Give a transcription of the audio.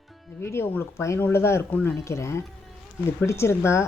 இந்த வீடியோ உங்களுக்கு பயனுள்ளதாக இருக்கும்னு நினைக்கிறேன். இது பிடிச்சிருந்தா.